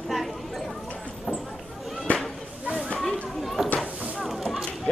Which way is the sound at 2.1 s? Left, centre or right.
Left.